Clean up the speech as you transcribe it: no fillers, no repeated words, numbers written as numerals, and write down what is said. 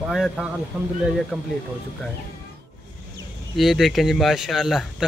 आया था, अल्हम्दुलिल्लाह ये कंप्लीट हो चुका है। ये देखें जी माशाअल्लाह।